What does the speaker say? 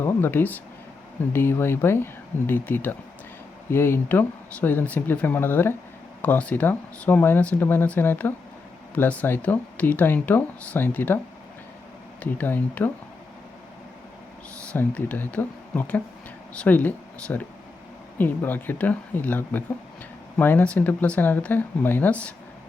That is dy by d theta, a into, so ಇದನ್ನು simplify ಮಾಡೋದಾದರೆ cos theta. So minus into minus ಏನಾಯಿತು? Plus ಆಯಿತು. Theta into sine theta, theta into sine theta ಆಯಿತು. Okay, so ಇಲ್ಲಿ, ಸಾರಿ, ಈ bracket ಇಲ್ಲಿ ಹಾಕಬೇಕು. Minus into plus ಏನಾಗುತ್ತೆ? ಮೈನಸ್.